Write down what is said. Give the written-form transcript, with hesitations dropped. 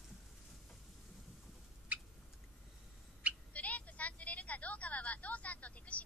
クレープさん釣れるかどうかは父さんのテク次。